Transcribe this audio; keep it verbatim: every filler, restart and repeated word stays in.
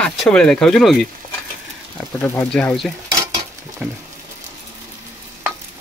ମାଛ ଭଳିଆ ଦେଖାଯାଉଛି ନୁହଁ କି? ଏପଟେ ଭଜା ହେଉଛି, ଦେଖନ୍ତୁ।